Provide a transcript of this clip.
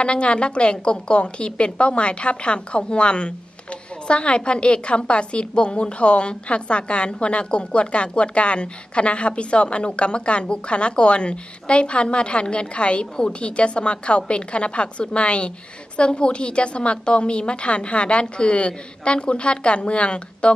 ະນັກງານຫຼັກແຫຼ່ງກົມກອງທີ່ເປັນເປົ້າໝາຍທາບທາມເຂົ້າຮ່ວມ. ສະຫາຍພັນເອກ ຄຳປາສິດ ບົງມູນທອງ ຮັກສາການຫົວໜ້າກົມກວດກາກວດການ ຄະນະຮັບຜິດຊອບອະນຸກຳມະການບຸກຄະລາກອນ ໄດ້ຜ່ານມາດຖານເງື່ອນໄຂຜູ້ທີ່ຈະສະໝັກເຂົ້າເປັນຄະນະພັກຊຸດໃໝ່, ເຊິ່ງຜູ້ທີ່ຈະສະໝັກຕ້ອງມີມາດຖານຫ້າດ້ານຄື ດ້ານຄຸນທາດການເມືອງ ຕ້ອ